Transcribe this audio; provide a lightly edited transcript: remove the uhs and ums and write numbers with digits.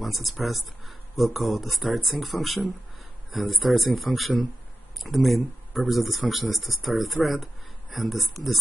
Once it's pressed, we'll call the startSync function. And the startSync function, the main purpose of this function is to start a thread, and this